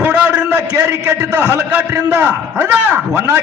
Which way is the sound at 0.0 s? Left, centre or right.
Right.